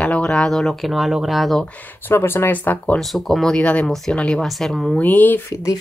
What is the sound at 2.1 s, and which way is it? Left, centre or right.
Speech, left.